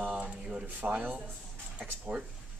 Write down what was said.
You go to File, Export.